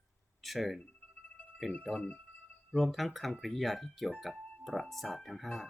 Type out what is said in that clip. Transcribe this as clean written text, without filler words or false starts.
เชิญ เป็นต้น รวมทั้งคำกริยาที่เกี่ยวกับประสาททั้งห้า